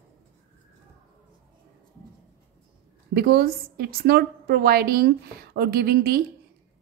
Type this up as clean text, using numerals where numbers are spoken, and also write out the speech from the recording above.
Because it's not providing or giving the